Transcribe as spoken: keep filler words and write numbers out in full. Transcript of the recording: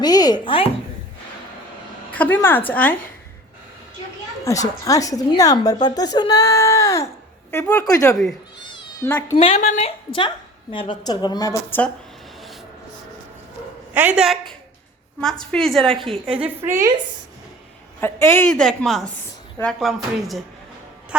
B আয়, খাবি মাছ? আয়, আসো আসো। তুমি নাম্বার পারতেছো না, এরপর কই যাবি? না মেয়ে মানে যা, মেয়ের বাচ্চার ঘরে মেয়ে বাচ্চা। এই দেখ মাছ ফ্রিজে রাখি, এই যে ফ্রিজ, আর এই দেখ মাছ রাখলাম ফ্রিজে।